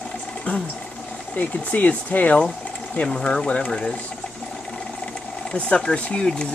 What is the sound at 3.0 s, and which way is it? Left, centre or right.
Speech, centre.